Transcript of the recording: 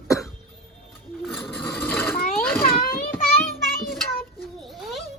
Bye bye bye bye.